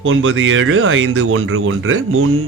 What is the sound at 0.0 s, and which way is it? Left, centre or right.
Speech, right.